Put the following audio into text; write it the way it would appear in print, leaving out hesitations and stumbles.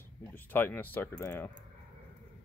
You just tighten this sucker down.